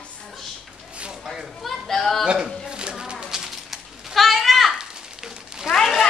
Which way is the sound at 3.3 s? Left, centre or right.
Centre.